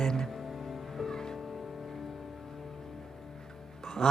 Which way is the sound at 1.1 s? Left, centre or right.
Centre.